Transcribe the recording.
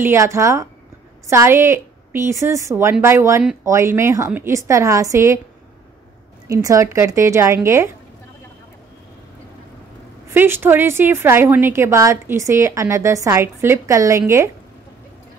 लिया था। सारे pieces one by one oil में हम इस तरह से इंसर्ट करते जाएंगे। फ़िश थोड़ी सी फ्राई होने के बाद इसे another side flip कर लेंगे।